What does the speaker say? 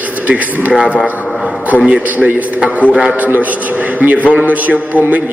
W tych sprawach konieczna jest akuratność, nie wolno się pomylić.